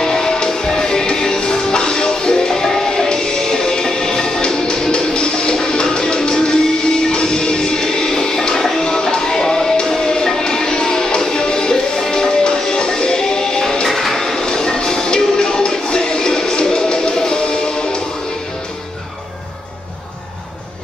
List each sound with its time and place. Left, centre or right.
0.0 s music: centre